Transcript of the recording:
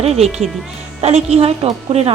রেখে দিই। তাহলে কি হয়, টপ করে।